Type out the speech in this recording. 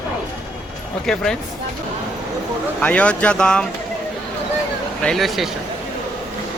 Okay friends, Ayodhya Dham railway station.